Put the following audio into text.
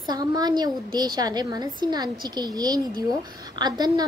ಸಾಮಾನ್ಯ ಉದ್ದೇಶ ಅಂದರೆ ಮನಸ್ಸಿನ ಹಂಚಿಕೆ ಏನಿದೆಯೋ ಅದನ್ನು.